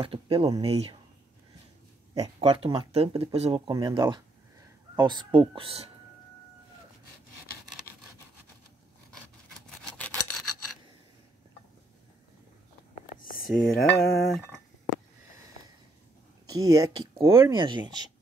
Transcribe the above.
Corto pelo meio. É, corto uma tampa, depois eu vou comendo ela aos poucos. Será que é que cor, minha gente?